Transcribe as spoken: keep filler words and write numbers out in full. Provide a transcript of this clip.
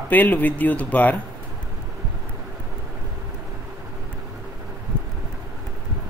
આપેલ વિદ્યુત ભાર.